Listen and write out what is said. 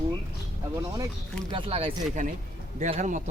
ফুল এবং অনেক ফুল গাছ লাগাইছে এখানে দেখার মতো।